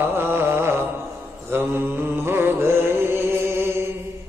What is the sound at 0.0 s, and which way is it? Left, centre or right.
Mantra, right.